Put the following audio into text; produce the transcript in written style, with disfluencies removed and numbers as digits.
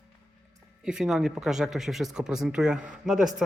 I finalnie pokażę, jak to się wszystko prezentuje na desce.